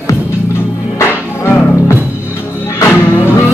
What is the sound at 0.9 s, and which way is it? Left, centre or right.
Music, left.